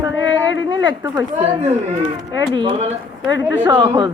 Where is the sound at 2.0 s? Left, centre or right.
Centre.